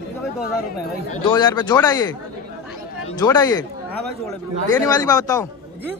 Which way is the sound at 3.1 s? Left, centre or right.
Centre.